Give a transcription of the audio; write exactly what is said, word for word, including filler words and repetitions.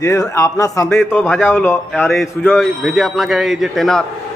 যে আপনার সামনেই তো ভাজা হলো, আর এই সুজয় ভেজে আপনাকে এই যে টেনার।